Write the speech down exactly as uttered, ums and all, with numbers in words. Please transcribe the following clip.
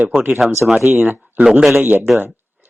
พวกที่ทำสมาธินี่นะหลงได้ละเอียดด้วย